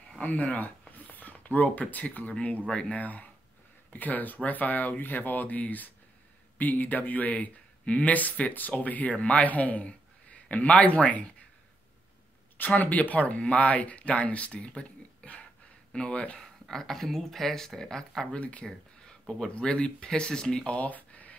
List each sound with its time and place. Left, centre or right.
0.2 s speech: left
2.6 s speech: centre
3.0 s speech: left
12.5 s speech: left
15.9 s speech: centre
16.3 s speech: centre
18.4 s speech: left
18.7 s a sound: centre
19.5 s speech: centre
20.7 s speech: left